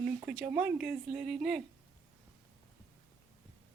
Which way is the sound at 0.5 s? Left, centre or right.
Centre.